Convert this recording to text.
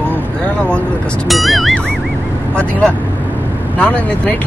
வேலை வாங்குறது கஷ்டமே கிடையாது. பார்த்தீங்களா, நானும் நேற்று நைட்டில்.